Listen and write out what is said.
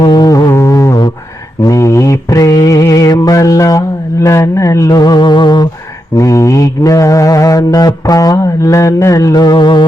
నీ ప్రేమలాలనలో, నీ జ్ఞాన పాలనలో.